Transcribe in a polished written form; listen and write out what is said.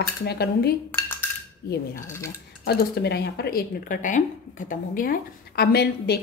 Last में करूँगी। ये मेरा हो गया। और दोस्तों मेरा यहाँ पर 1 मिनट का टाइम ख़त्म हो गया है। अब मैं देख।